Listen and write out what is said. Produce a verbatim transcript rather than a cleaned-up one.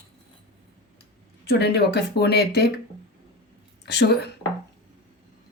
చూడండి, ఒక స్పూన్ అయితే షుగర్.